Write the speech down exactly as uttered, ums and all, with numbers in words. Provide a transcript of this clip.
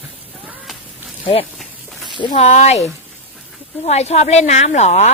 เฮ็ด พี่พลอย พี่พลอยชอบเล่นน้ำเหรอ?